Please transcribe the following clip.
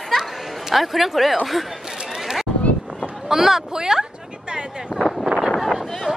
아, 그냥 그래요. 엄마 보여? 저기 있다, 애들.